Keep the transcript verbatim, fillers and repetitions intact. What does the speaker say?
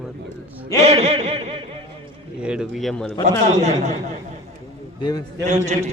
ఏడు. ఏడు విఎంఎల్. పద్నాలుగు. దేవుని. దేవుని.